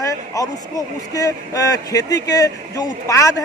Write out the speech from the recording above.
है और उसको उसके खेती के जो उत्पाद है।